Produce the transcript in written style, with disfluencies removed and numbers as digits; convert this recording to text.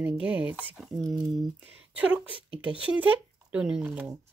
게 지금 초록, 그러니까 흰색 또는 뭐.